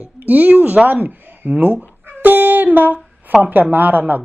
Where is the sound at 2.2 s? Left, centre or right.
Right.